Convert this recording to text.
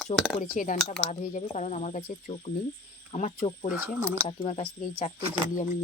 চোখ পড়েছে, এ দানটা বাদ হয়ে যাবে, কারণ আমার কাছে চোখ নেই। আমার চোখ পড়েছে, মানে কাকিমার কাছ থেকে এই চারটে জেলি আমি।